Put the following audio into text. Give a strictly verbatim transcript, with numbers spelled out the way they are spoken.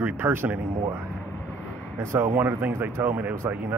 Person anymore. And so one of the things they told me, they was like, you know,